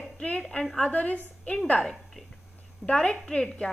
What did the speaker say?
Trade and other is indirect trade. Direct trade क्या?